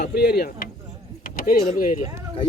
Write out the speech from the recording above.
அப்படி area area, அந்த பக்கம் ஏரியா.